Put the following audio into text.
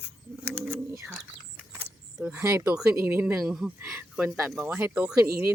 นี่ค่ะ ให้โตขึ้นอีกนิดนึง คนตัดบอกว่าให้โตขึ้นอีกนิด